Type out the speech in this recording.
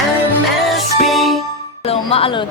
MSB လုံးမအဲ့လို။